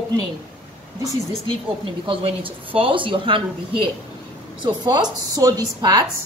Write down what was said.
Opening. This is the sleeve opening because when it falls, your hand will be here. So first, sew this part.